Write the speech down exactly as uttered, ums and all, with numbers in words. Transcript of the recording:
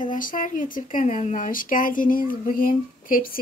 Arkadaşlar, YouTube kanalıma hoş geldiniz. Bugün tepsi